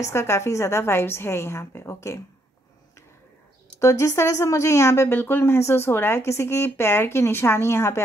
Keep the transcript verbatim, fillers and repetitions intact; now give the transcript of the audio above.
इसका काफ़ी ज़्यादा वाइब्स है यहाँ पे। ओके, तो जिस तरह से मुझे यहाँ पे बिल्कुल महसूस हो रहा है, किसी की पैर की निशानी यहाँ पे।